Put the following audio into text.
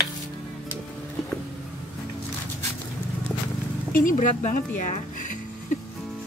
Ini berat banget ya.